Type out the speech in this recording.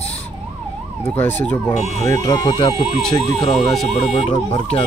देखो ऐसे जो भरे ट्रक होते हैं, आपको पीछे एक दिख रहा होगा, ऐसे बड़े बड़े ट्रक भर के।